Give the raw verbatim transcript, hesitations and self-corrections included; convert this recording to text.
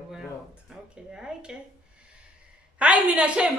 World. Okay, hayi ke. Hayi mina shame.